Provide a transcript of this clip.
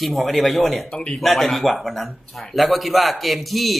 ทีมของอเดบาโยเนี่ย ต้องดีกว่า น่าจะดีกว่าวันนั้น ใช่ แล้วก็คิดว่าเกมที่